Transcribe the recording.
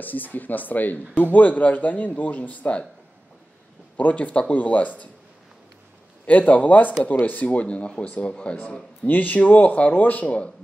Российских настроений. Любой гражданин должен встать против такой власти. Эта власть, которая сегодня находится в Абхазии, ничего хорошего.